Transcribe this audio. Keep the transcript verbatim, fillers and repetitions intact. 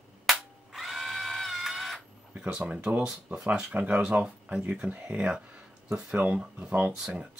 Because I'm indoors, the flash gun goes off and you can hear the film advancing.